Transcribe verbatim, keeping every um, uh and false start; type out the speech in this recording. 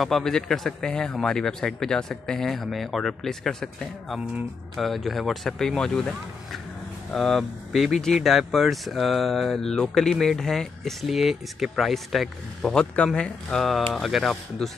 आप विज़िट कर सकते हैं, हमारी वेबसाइट पे जा सकते हैं, हमें ऑर्डर प्लेस कर सकते हैं। हम जो है व्हाट्सएप पे ही मौजूद हैं। बेबी जी diapers locally made हैं, इसलिए इसके प्राइस टैग बहुत कम है। अगर आप दूसरे।